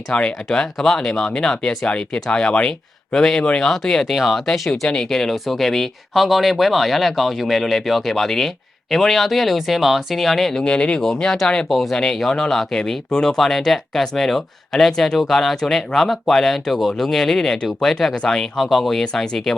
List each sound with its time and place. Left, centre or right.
0.1 s speech: left
3.2 s speech: centre
4.9 s speech: centre
6.1 s speech: centre
10.6 s speech: left
10.9 s speech: centre
11.7 s speech: centre
14.8 s speech: centre
18.1 s speech: left
18.5 s speech: centre
19.1 s speech: left